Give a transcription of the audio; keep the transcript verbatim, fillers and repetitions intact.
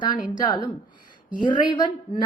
தான் என்றாலும் இறைவன்.